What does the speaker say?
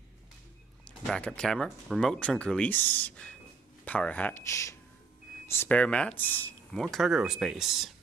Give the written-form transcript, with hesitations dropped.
Backup camera, remote trunk release, power hatch, spare mats, more cargo space.